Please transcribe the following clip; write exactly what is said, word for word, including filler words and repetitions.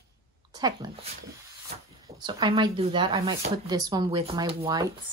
Technically. So I might do that. I might put this one with my whites.